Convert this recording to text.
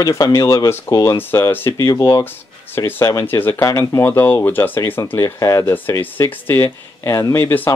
Pretty familiar with Koolance CPU blocks. 370 is the current model, we just recently had a 360, and maybe some